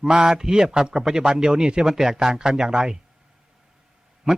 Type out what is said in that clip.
มาเทียบกับปัจจุบันเดียวนี้ที่มันแตกต่างกันอย่างไร มัน